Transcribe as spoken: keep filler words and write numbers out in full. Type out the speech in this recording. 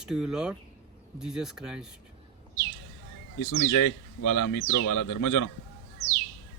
To you, Lord Jesus Christ. ઈસુની જય, વાલા મિત્રો, વાલા ધર્મજનો.